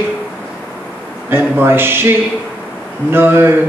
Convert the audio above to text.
And my sheep know